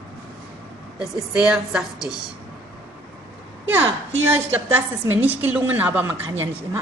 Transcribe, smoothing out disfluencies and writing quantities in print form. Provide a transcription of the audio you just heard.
Es ist sehr saftig. Ja, hier, ich glaube, das ist mir nicht gelungen, aber man kann ja nicht immer